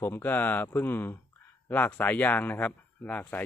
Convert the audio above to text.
ผมก็เพิ่ง ลากสายยางนะครับ ลากสาย